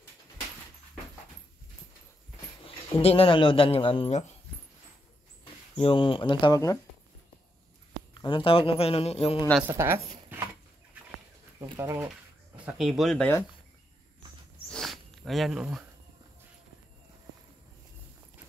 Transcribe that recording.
Hindi na naloadan yung ano nyo? Yung, anong tawag nun? Anong tawag nun kayo nun? Yung nasa taas? Yung parang sa cable ba yun? Ayan, oh.